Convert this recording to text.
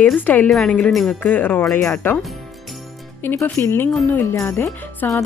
ഏത് സ്റ്റൈലിൽ വേണമെങ്കിലും നിങ്ങൾക്ക് റോൾ ചെയ്യാം കേട്ടോ. ഇനിയിപ്പോൾ ഫില്ലിംഗ് ഒന്നും ഇല്ലാതെ സാധാ